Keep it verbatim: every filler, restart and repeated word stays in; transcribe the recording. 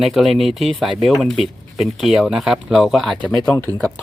ในกรณีที่สาย belt มันบิดเป็นเกลียวนะครับ เราก็อาจจะไม่ต้องถึงกับ